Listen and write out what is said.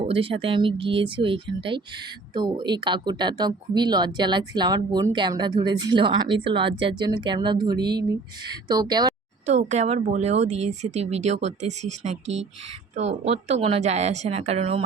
ওদের সাথে আমি গিয়েছি ওইখানটায়। তো এই কাকুটা তো খুবই লজ্জা লাগছিলো, আমার বোন ক্যামেরা ধরেছিল, আমি তো লজ্জার জন্য ক্যামেরা ধরিই নি। তো ওকে আবার বলেও দিয়েছি তুই ভিডিও করতেছিস নাকি। তো ওর তো কোনো যায় আসে না, কারণ ও।